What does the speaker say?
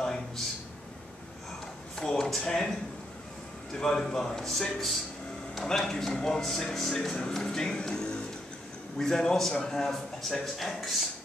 Times 410 divided by 6, and that gives you 166 over 15. We then also have SXX.